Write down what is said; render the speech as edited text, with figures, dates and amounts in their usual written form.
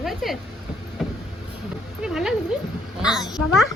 হয়েছে? ভালো লাগছে? বাবা।